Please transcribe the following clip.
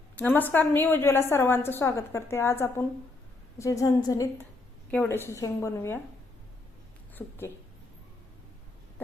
नमस्कार, मी उज्ज्वला सर्वांचं स्वागत करते. आज आपण असे झणझणीत घेवड्याची शेंग बनवूया सुके.